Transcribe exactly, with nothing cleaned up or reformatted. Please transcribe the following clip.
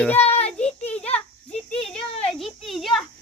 જીતી જો, જીતી જો, જીતી જો.